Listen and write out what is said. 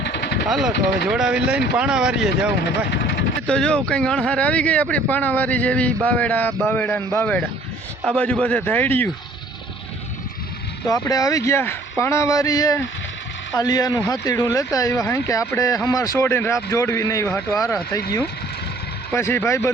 હાલો તો હવે જોડાવી લઈને પાણાવારીએ જાઉં હે ભાઈ. તો જો કંઈક અણહાર આવી ગઈ આપણી પાણાવારી જેવી, બાવેડા બાવેડા ને બાવેડા, આ બાજુ બધે ધાડ્યું. તો આપણે આવી ગયા પાણાવારીએ. આલિયાનું હાથીડું લેતા આવ્યા હે કે આપણે હમાર છોડીને રાપ જોડવી નહીં, હાટો આરા થઈ ગયું. પછી ભાઈ.